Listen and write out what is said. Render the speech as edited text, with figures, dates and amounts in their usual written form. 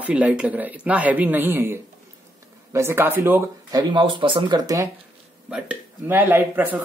काफी लाइट लग रहा है, इतना हैवी नहीं है ये। वैसे काफी लोग हैवी माउस पसंद करते हैं, बट मैं लाइट प्रेफर।